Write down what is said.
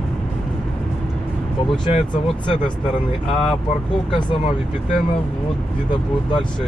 Получается вот с этой стороны, а парковка сама Випитена вот где-то будет дальше.